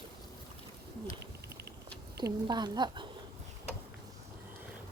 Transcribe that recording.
ถึงบ้านแล้ว